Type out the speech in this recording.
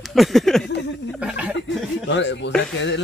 No, o sea que es